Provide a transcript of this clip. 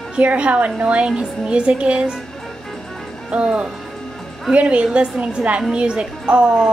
Hear how annoying his music is? Ugh. You're gonna be listening to that music all